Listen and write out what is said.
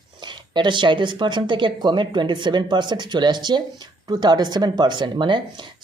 এটা 37% থেকে কমে 27% চলে আসছে টু 37%, মানে।